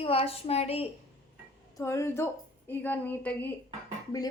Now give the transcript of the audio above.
Wash ಮಾಡಿ ತೊಳೆದು ಈಗ ನೀಟಾಗಿ ಬಿಳಿ.